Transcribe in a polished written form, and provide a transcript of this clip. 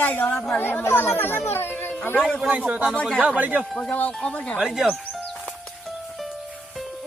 আমরা যাও, বাড়ি যাও। বাড়ি যাও।